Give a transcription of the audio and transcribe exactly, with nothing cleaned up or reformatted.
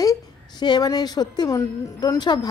সে মানে সত্যি মন টন সব।